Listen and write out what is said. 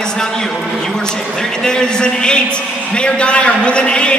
Is not you. You are Shane. There's an 8. Mayor Dyer with an 8.